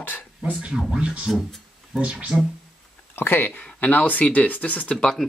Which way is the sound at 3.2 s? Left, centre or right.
Left.